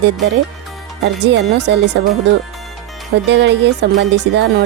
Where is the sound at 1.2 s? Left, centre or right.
Right.